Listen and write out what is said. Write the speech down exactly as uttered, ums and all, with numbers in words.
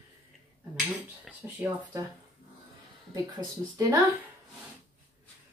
amount, especially after a big Christmas dinner.